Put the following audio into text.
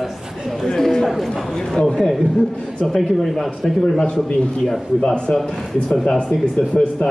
Okay, so thank you very much. Thank you very much for being here with us. It's fantastic. It's the first time.